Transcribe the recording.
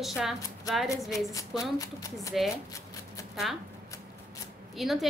Deixar várias vezes quanto quiser, tá? E não tem